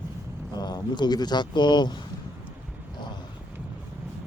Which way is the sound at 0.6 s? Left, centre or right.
Left.